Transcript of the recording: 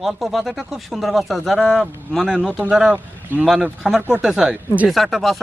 অল্প বাজেটে খুব সুন্দর বাচ্চা, যারা মানে নতুন যারা মানে খামার করতে চায়, এই চারটা বাচ্চা।